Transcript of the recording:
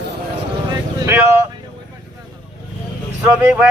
প্রিয় শ্রমিক ভাই।